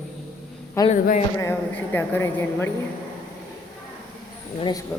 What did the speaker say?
હાલો તો ભાઈ, આપણે હવે સીધા ઘરે જઈને મળીએ. ગણેશ.